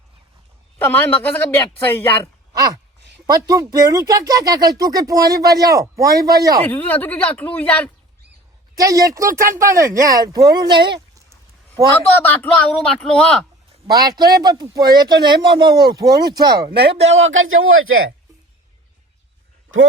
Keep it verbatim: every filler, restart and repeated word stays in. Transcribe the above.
તમારે મગજ કે બેટ છે યાર. આ પણ તું પેલું તો ક્યાં ક્યાં કઈ તું કે પાણી ભરી આવો, પાણી ભરી આવો. કીધું નતું કીધું આટલું યાર. કે એટલું જ છે ને પણ ન્યા થોડું નહીં. હા તો બાટલો આવરો બાટલો હા. બાટલો નહીં, પણ એ તો નહીં મામા, થોડું જ છે, નહીં બે વખત જવું હોય છે.